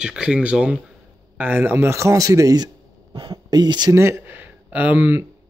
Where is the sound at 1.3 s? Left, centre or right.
Right.